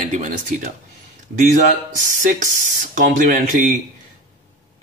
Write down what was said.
90 minus theta. These are six complementary.